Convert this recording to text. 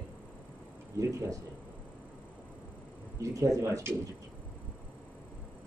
이렇게 하세요. 이렇게 하지 마시고 이렇게.